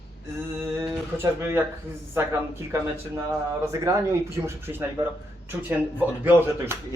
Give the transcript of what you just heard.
Chociażby jak zagram kilka meczy na rozegraniu i później muszę przyjść na libero, czucie w odbiorze to już.